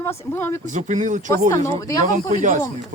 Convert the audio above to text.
Ми вам якусь Зупинили чого? Постанову. Я вам пояснюю.